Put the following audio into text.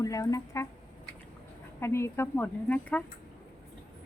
แล้วนะคะ อันนี้ก็หมดแล้วนะคะ